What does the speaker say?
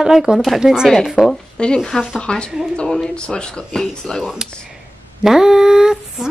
Logo on the back, I didn't see that before. They didn't have the high top ones I wanted, so I just got these low ones. Nice.